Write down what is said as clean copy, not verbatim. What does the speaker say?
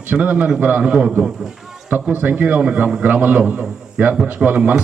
చిన్నదన్నాన్ని కూడా అనుకోవద్దు. తక్కువ సంఖ్యగా ఉన్న గ్రామంలో ఏర్పరచుకోవాలని మనసు.